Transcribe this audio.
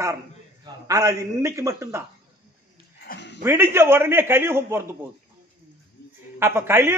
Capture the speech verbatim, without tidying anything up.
காரணம். ஆனா அது இன்னைக்கு மட்டும்தான். விடிஞ்ச உடனே கலியுகம் பிறந்து போகுது. அப்ப கலியுகம்.